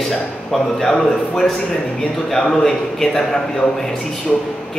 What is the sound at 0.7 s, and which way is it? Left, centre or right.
A man's voice, centre.